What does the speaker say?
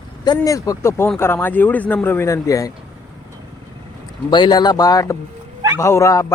त्यांनीच फक्त फोन करा, माझी एवढीच नम्र विनंती आहे. बैलाला बाट भावरा.